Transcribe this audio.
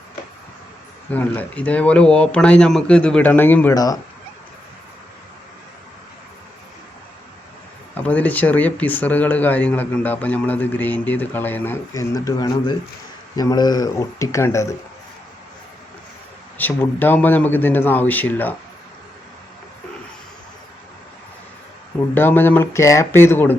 കണ്ടില്ലേ, ഇതേപോലെ ഓപ്പണായി നമുക്ക് ഇത് വിടണമെങ്കിൽ വിടാം. അപ്പോൾ ഇതിൽ ചെറിയ പിസറുകൾ കാര്യങ്ങളൊക്കെ ഉണ്ട്. അപ്പോൾ നമ്മളത് ഗ്രൈൻഡ് ചെയ്ത് കളയണം. എന്നിട്ട് വേണം ഇത് നമ്മൾ ഒട്ടിക്കേണ്ടത്. പക്ഷെ വുഡാകുമ്പോൾ നമുക്കിതിന്റെ ഒന്നും ആവശ്യമില്ല. വുഡാകുമ്പോൾ നമ്മൾ ക്യാപ്പ് ചെയ്ത് കൊടുക്കുക.